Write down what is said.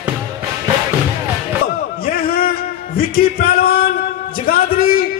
ये हैं विक्की पहलवान जगाधरी।